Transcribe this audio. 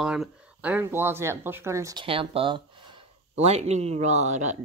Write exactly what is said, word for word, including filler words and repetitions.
Farm, Iron Gwazi at Busch Gardens Tampa, Lightning Rod at